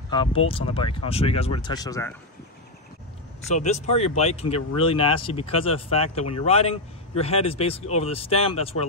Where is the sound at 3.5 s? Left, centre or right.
Centre.